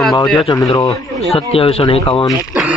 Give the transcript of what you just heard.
ભાવ થયો છે મિત્રો 2751.